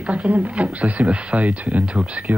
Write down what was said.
Back in the box. They seem to fade into obscurity.